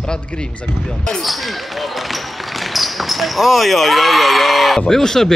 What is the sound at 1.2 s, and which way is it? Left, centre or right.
Basketball bounce, centre.